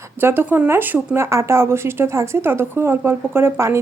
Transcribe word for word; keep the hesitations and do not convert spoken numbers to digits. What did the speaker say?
যতক্ষণ না শুকনো আটা অবশিষ্ট থাকছে ততক্ষণ অল্প অল্প করে পানি।